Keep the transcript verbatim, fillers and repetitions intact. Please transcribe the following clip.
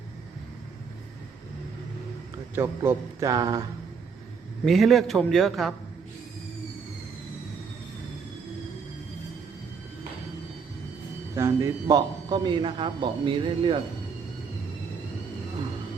กระจกหลบจา มีให้เลือกชมเยอะครับ จานดิสเบาะก็มีนะครับ เบาะมีให้เลือก